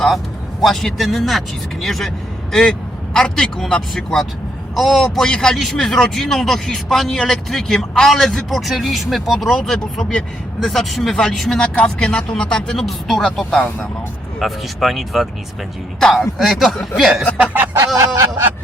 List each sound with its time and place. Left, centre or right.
0.6 s a man's voice: centre
11.7 s speech: centre
14.3 s a man's voice: centre
17.4 s music: right
17.7 s a sound: right